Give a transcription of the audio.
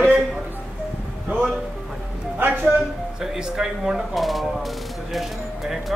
Roll. Action. Sir, इसका you want a suggestion, Mahak का?